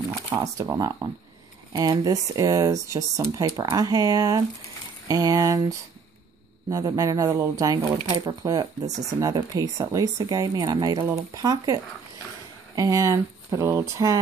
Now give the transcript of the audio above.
I'm not positive on that one. And this is just some paper I had, and made another little dangle with a paper clip. This is another piece that Lisa gave me, and I made a little pocket and put a little tag.